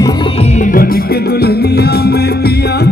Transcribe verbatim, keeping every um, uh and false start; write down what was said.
बन के दुल्हनिया मैं पिया।